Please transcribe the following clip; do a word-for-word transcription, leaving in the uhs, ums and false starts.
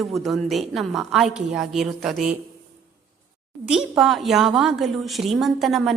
ನಮ್ಮ ಆಯ್ಕೆಯಾಗಿರುತ್ತದೆ. ದೀಪ ಯಾವಾಗಲೂ ಶ್ರೀಮಂತನ.